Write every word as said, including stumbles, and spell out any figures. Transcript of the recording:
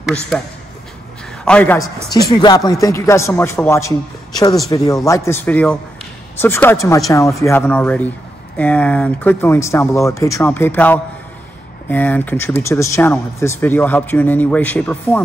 Respect. All right, guys, Teach Me Grappling. Thank you guys so much for watching. Share this video, like this video, subscribe to my channel if you haven't already, and click the links down below at Patreon, PayPal, and contribute to this channel if this video helped you in any way, shape, or form.